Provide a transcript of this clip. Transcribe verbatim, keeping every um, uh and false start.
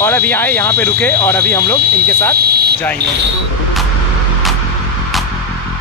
और अभी आए यहाँ पे रुके और अभी हम लोग इनके साथ जाएंगे।